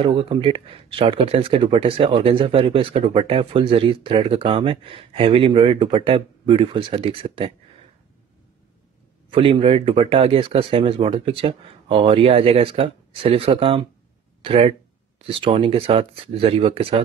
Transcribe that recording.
होगा complete. Start करते हैं इसके दुपट्टे से। ऑर्गेन्जा फैब्रिक पे इसका दुपट्टा है, फुल जरी थ्रेड का काम है, हैवीली एम्ब्रॉयडर्ड दुपट्टा है, ब्यूटीफुल सा देख सकते हैं। फुल एम्ब्रॉयडर्ड दुपट्टा आ गया इसका, same as model picture. और ये आ जाएगा इसका स्लीव्स का काम, थ्रेड स्टोनिंग के साथ, जरी वर्क के साथ।